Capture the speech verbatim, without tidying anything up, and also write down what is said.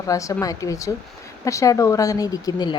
പ്രാവശ്യം മാറ്റി വെച്ചു. പക്ഷേ ആ ഡോർ അങ്ങനെ ഇരിക്കുന്നില്ല.